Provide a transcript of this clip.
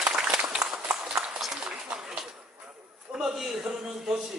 음악이 흐르는 도시.